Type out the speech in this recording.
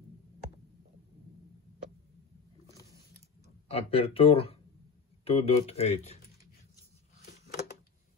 Aperture 2.8.